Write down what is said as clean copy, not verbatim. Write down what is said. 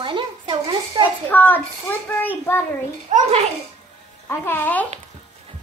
So we're gonna stretch It's called Slippery Buttery. Okay. Okay.